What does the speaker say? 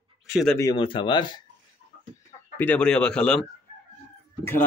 Şurada bir yumurta var. Bir de buraya bakalım.